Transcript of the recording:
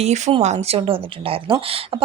ബീഫും വാങ്ങിച്ചുകൊണ്ട് വന്നിട്ടുണ്ടായിരുന്നു. അപ്പോൾ.